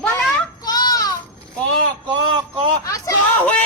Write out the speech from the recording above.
বলো। ক ক ক ক হয়ে।